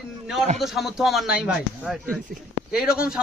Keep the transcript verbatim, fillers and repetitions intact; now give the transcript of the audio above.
নেওয়ার মতো সামর্থ্য আমার নাই ভাই, এইরকম।